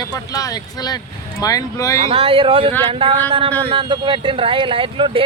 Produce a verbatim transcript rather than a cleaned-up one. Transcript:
పట్ల excellent, mind blowing. అన్నా, ఈ రోజు జెండా వందనం ఉన్నందుకు పెట్టిన రాయి లైట్లు.